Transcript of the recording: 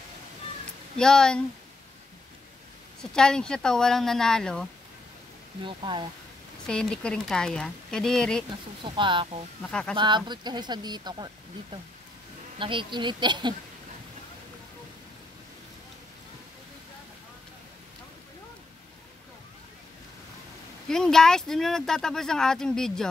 Yon. Sa challenge na to, walang nanalo. Hindi ko kaya. Kasi hindi ko rin kaya. Kadiri. Nasusuka ako. Makakasuka. Maabot kasi sa dito ko. Dito. Nakikiliti. Yun guys, dun na nagtatapos ang ating video.